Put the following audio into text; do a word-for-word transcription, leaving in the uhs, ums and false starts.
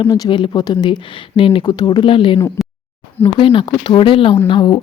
నుంచి వెళ్ళిపోతుంది. నేను నీకు తోడులా లేను, నువ్వే నాకు తోడేలా ఉన్నావు.